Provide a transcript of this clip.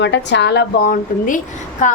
చాలా బాగుంటుంది.